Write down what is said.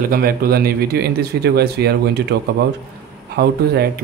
Welcome back to the new video. In this video guys, we are going to talk about how to set